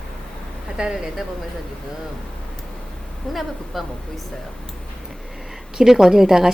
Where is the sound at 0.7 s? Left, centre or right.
Centre.